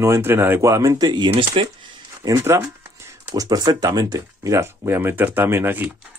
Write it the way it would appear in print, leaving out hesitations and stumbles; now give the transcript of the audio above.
No entren adecuadamente, y en este entra pues perfectamente. Mirad, voy a meter también aquí.